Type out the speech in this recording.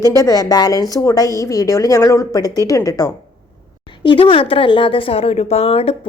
ഇതിന്റെ ബാലൻസ് കൂടെ ഈ വീഡിയോയിൽ ഞങ്ങൾ ഉൾപ്പെടുത്തിയിട്ടുണ്ട് കേട്ടോ. ഇത് മാത്രമല്ലാതെ സാർ ഒരുപാട്.